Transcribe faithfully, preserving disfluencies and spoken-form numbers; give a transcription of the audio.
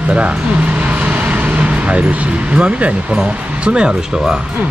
たら入るし、今みたいにこの爪ある人は。